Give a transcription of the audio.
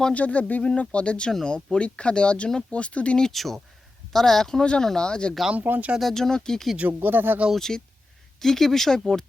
পঞ্চায়েতের বিভিন্ন পদের জন্য পরীক্ষা দেওয়ার জন্য প্রস্তুতি নিচ্ছ, তারা এখনও জানো না যে গ্রাম পঞ্চায়েতের জন্য কী কী যোগ্যতা থাকা উচিত, কী কী বিষয় পড়তে।